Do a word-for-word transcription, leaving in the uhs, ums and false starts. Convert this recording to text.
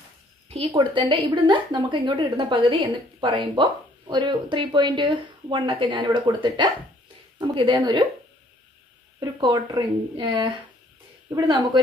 ഈ കൊടുത്തതിന്റെ ഇവിടുന്ന് നമുക്ക് ഇങ്ങോട്ട് കിട്ടുന്ന പകുതി എന്ന് പറയുമ്പോൾ ഒരു three point one ഒക്കെ ഞാനിവിടെ കൊടുത്തിട്ട് നമുക്ക് ഇതേന്നൊരു ഒരു ക്വാർട്ടർ ഇഞ്ച് ഇവിടെ നമുക്കൊരു.